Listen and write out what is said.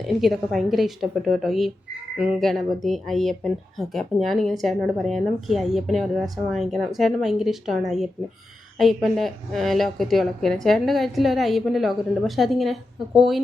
എനിക്കിതൊക്കെ ഭയങ്കര ഇഷ്ടപ്പെട്ടു കേട്ടോ, ഈ ഗണപതി, അയ്യപ്പൻ ഒക്കെ. അപ്പം ഞാനിങ്ങനെ ചേട്ടനോട് പറയാം, നമുക്ക് ഈ അയ്യപ്പനെ ഒരു പ്രാവശ്യം വാങ്ങിക്കണം. ചേട്ടന് ഭയങ്കര ഇഷ്ടമാണ് അയ്യപ്പനെ, അയ്യപ്പന്റെ ലോക്കറ്റുകളൊക്കെ. ചേട്ടന്റെ കഴുത്തിലൊരു അയ്യപ്പന്റെ ലോക്കറ്റുണ്ട്, പക്ഷെ അതിങ്ങനെ കോയിൻ.